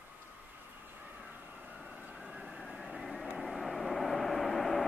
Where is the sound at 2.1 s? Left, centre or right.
Centre.